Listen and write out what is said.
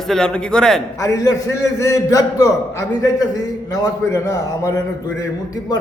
আপনি কি করেন? আর ইলার ছেলে যে ব্যর্থ, আমি যাইতেছি নামাজ পড়ে না, আমার এনে ধরে মূর্তি।